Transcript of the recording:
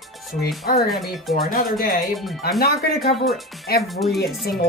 Sweet are gonna be for another day. I'm not gonna cover every single